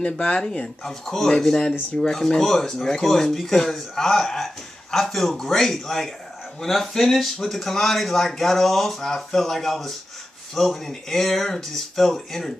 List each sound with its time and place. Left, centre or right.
0.0 s speech: left
1.0 s speech: centre